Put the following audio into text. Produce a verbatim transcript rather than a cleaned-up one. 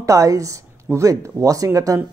Ties with Washington.